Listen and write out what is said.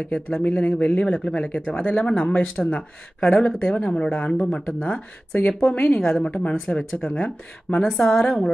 விளக்கேற்றலாம், இல்லை நீங்கள் வெள்ளி விளக்குலும் விளக்கேற்றலாம். அது எல்லாமே நம்ம இஷ்டம்தான். கடவுளுக்கு தேவை நம்மளோட அன்பு மட்டும்தான். ஸோ எப்போவுமே நீங்கள் அதை மட்டும் மனசில் வச்சுக்கோங்க. மனசார உங்களோட.